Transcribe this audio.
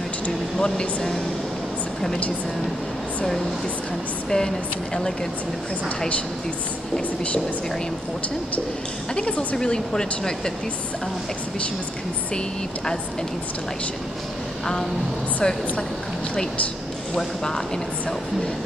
To do with modernism, suprematism, so this kind of spareness and elegance in the presentation of this exhibition was very important. I think it's also really important to note that this exhibition was conceived as an installation. So it's like a complete work of art in itself.